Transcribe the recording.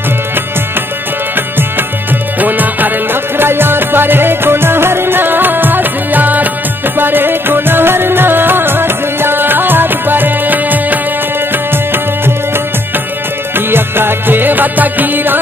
اونا ہر نخرہ یات بریک، اونا ہر ناز یات بریک، اونا ہر ناز یات بریک۔ ای اخہ کیوہ تا گیرام۔